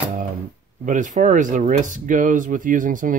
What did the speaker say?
But as far as the risk goes with using something